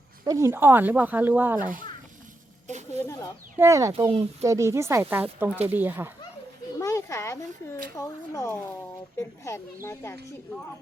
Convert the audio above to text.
เป็นหินอ่อนหรือเปล่าคะหรือว่าอะไร ตรงพื้นน่ะเหรอ เนี่ยแหละตรงเจดีย์ที่ใส่ตาตรงเจดีย์อะค่ะ ไม่ค่ะนั่นคือเขาหล่อเป็นแผ่นมาจากที่อื่น